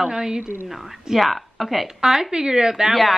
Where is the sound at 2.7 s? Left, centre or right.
Centre.